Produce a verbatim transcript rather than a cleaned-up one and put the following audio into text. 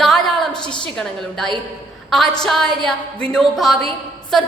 ധാരാളം ശിഷ്യഗണങ്ങളുണ്ടായി. ആചാര്യ വിനോബാ ഭാവെ, സർ.